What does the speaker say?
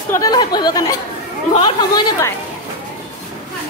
স্কুলতে লয় পঢ়িবৰ কাৰণে, ঘৰত সময় নাপায়।